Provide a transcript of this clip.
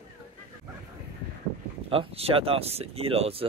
好，下到11楼之。